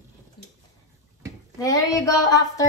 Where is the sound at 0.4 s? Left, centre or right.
Centre.